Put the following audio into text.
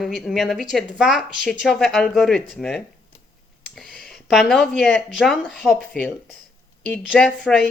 Mianowicie dwa sieciowe algorytmy. Panowie John Hopfield i Jeffrey